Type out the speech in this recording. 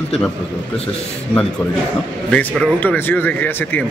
El tema, pues, lo que es una licorería, ¿no? ¿Ves productos vencidos de que hace tiempo?